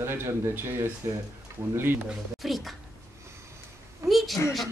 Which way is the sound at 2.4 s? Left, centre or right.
Centre.